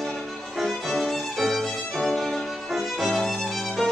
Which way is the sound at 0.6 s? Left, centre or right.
Centre.